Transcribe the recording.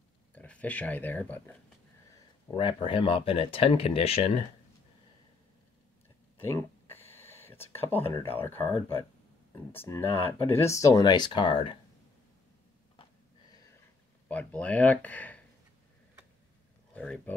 Got a fisheye there, but we'll wrap him up in a 10 condition. I think it's a couple hundred dollar card, but it's not. But it is still a nice card. Bud Black, Larry.